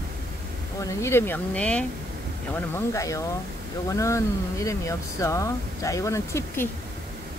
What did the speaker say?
요거는 이름이 없네. 요거는 뭔가요? 요거는 이름이 없어. 자, 이거는 TP.